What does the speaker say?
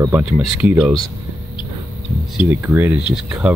A bunch of mosquitoes. You see the grid is just covered.